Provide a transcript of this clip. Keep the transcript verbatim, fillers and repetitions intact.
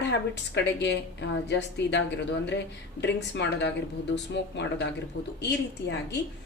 Habits ಕಡೆಗೆ ಜಾಸ್ತಿ ಇದಾಗಿರೋದು, ಅಂದರೆ ಡ್ರಿಂಕ್ಸ್ ಮಾಡೋದಾಗಿರ್ಬೋದು, ಸ್ಮೋಕ್ ಮಾಡೋದಾಗಿರ್ಬೋದು, ಈ ರೀತಿಯಾಗಿ.